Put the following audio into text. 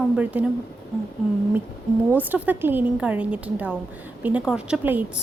ആകുമ്പോഴത്തേനും most of the cleaning കഴിഞ്ഞിട്ടുണ്ടാവും. പിന്നെ കുറച്ച് plates.